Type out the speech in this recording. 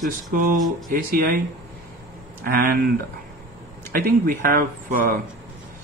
Cisco ACI, and I think we have.